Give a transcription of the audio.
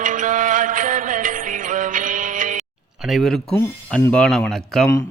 அனைவருக்கும் அன்பான வணக்கம்.